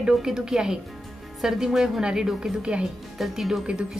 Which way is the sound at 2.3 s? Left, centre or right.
Centre.